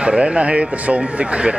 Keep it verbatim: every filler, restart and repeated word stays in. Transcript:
Rennen haben, der Sonntag für